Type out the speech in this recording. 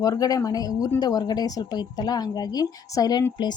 ಹೊರ್ಗಡೆ ಮನೆ ಊರಿಂದ ಹೊರ್ಗಡೆ ಸ್ವಲ್ಪ ಇತ್ತಲ್ಲ, ಹಂಗಾಗಿ ಸೈಲೆಂಟ್ ಪ್ಲೇಸ್.